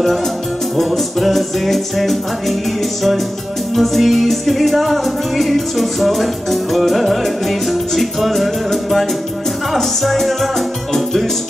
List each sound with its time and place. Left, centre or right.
0.7 s music: centre
3.7 s music: centre